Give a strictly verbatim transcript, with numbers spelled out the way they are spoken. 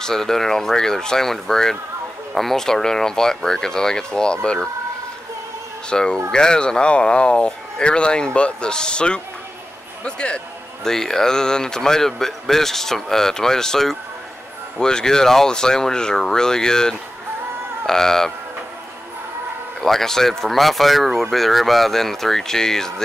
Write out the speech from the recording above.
Instead of doing it on regular sandwich bread, I'm gonna start doing it on flatbread because I think it's a lot better. So, guys, in all in all, everything but the soup was good. The other than the tomato bisques, uh, tomato soup was good. All the sandwiches are really good. Uh, like I said, for my favorite would be the ribeye, then the three cheese.